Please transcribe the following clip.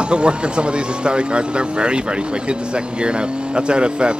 Work in some of these historic cars, but they're very, very quick. Into second gear now. That's out of